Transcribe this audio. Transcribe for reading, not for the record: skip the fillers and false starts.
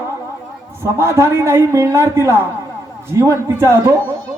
समाधानी नाही मिळणार तिला, जीवन तिच्या अधो.